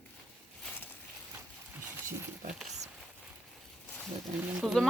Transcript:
Şu şey değil bak kızım. O zaman.